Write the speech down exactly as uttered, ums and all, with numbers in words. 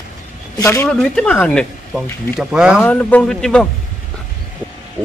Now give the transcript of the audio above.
Entar dulu, duitnya mana? Bang, duitnya, Bang. Mana, Bang, duitnya, Bang?